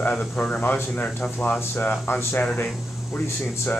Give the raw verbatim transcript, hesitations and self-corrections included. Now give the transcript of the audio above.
Out of the program. Obviously, another tough loss uh, on Saturday. What are you seeing uh,